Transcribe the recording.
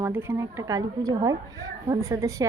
আমাদের এখানে একটা কালী পুজো হয়, তোমাদের সাথে শেয়ার।